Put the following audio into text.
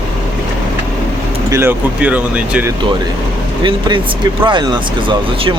Біля окупованої території. Він, в принципі, правильно сказав, зачем.